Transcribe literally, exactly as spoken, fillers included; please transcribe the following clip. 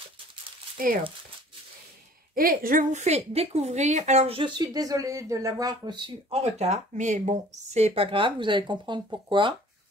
Et hop. Et je vous fais découvrir. Alors, je suis désolée de l'avoir reçu en retard, mais bon, c'est pas grave, vous allez comprendre pourquoi.